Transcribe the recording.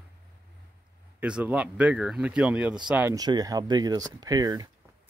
is a lot bigger. Let me get on the other side and show you how big it is compared.